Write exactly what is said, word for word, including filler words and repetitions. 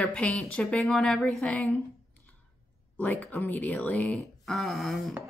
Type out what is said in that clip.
They're paint chipping on everything, like immediately. Um,